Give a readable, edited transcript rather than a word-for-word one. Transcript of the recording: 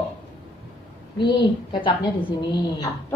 Nih, kecapnya di sini.